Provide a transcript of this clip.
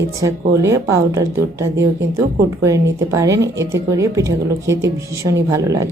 ইচ্ছা করলে পাউডার দুধটা দিয়েও কিন্তু কোট করে নিতে পারেন, এতে করে পিঠাগুলো খেতে ভীষণই ভালো লাগে।